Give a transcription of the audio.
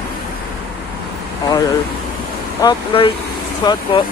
I Oakley Chatbot.